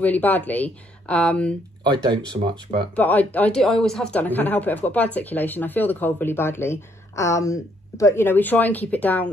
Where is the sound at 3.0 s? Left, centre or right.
Centre.